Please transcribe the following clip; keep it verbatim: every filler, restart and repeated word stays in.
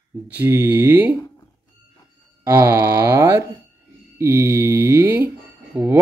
G R E.